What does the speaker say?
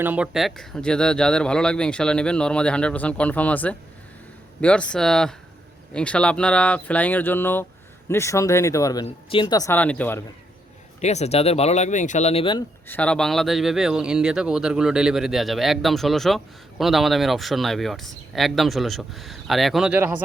নম্বর tag, যাদের ভালো লাগবে ইনশাল্লাহ নেবেন। নর্মালি 100% কনফার্ম আছে ভিউয়ার্স। ইনশাল্লাহ আপনারা ফ্লাইংয়ের জন্য নিঃসন্দেহে নিতে পারবেন, চিন্তা ছাড়া নিতে পারবেন, ঠিক আছে? যাদের ভালো লাগবে ইনশাল্লাহ নেবেন। সারা বাংলাদেশ ভেবে এবং ইন্ডিয়াতে কবুতরগুলো ডেলিভারি দেওয়া যাবে। একদম 1600, কোনো দামাদামির অপশন নাই ভিউয়ার্স, একদম 1600। আর এখনও যারা হাসান।